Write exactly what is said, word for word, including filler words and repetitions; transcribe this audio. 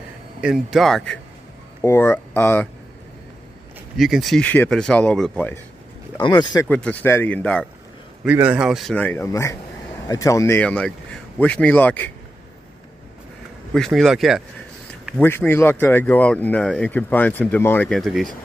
and dark, or uh, you can see shit, but it's all over the place. I'm gonna stick with the steady and dark. Leaving the house tonight, I'm like, I tell Nee, I'm like, wish me luck. Wish me luck, yeah. Wish me luck that I go out and, uh, and can find some demonic entities.